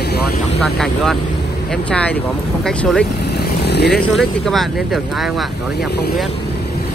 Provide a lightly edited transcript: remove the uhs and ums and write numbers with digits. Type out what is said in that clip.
Ngon, ngắm toàn cảnh luôn. Em trai thì có một phong cách Sonic. Nhìn đến Sonic thì các bạn liên tưởng ai không ạ? Đó là nhà Phong Nguyễn.